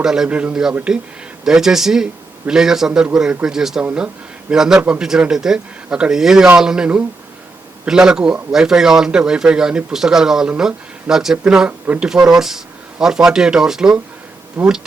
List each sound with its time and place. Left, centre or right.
0.0 s a man's voice: centre
14.6 s speech: centre